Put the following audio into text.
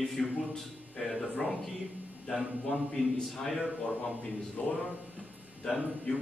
If you put the wrong key, then one pin is higher or one pin is lower, then you